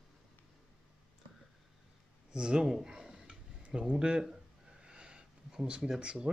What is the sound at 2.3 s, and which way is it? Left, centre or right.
Speech, right.